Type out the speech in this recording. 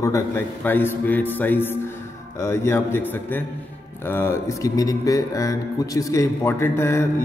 Product like price, weight, size, ये आप देख सकते हैं इसकी मीनिंग पे। एंड कुछ इसके इम्पॉर्टेंट है।